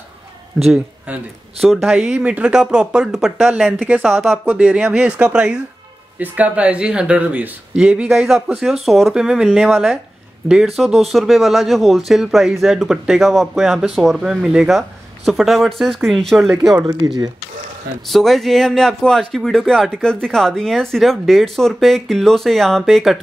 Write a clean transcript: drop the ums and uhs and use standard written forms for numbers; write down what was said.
जी। हाँ जी। सो 2.5 मीटर का प्रॉपर दुपट्टा लेंथ के साथ आपको दे रहे हैं भैया। इसका प्राइस? इसका प्राइस जी 100 रुपीज़। ये भी गाइज आपको सिर्फ 100 रुपये में मिलने वाला है। 150-200 रुपये वाला जो होलसेल प्राइस है दुपट्टे का वो आपको यहाँ पे 100 रुपये में मिलेगा। सो फटाफट से स्क्रीनशॉट लेके ऑर्डर कीजिए। सो गाइज ये हमने आपको आज की वीडियो के आर्टिकल्स दिखा दिए हैं। सिर्फ 150 रुपये किलो से यहाँ पे कट।